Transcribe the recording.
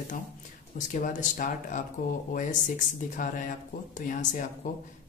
देता हूँ। उसके बाद स्टार्ट आपको OS 6 दिखा रहा है आपको, तो यहाँ से आपको।